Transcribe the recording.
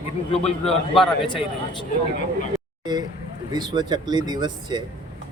Global દ્વારા વેચાઈ રહ્યું છે. એ વિશ્વ ચકલી દિવસ છે.